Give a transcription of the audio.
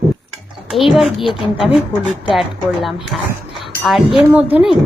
এইবার গিয়ে কিন্তু আমি হলুদটা অ্যাড করলাম। হ্যাঁ, আর এর মধ্যে না।